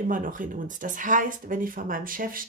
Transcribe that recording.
Immer noch in uns. Das heißt, wenn ich vor meinem Chef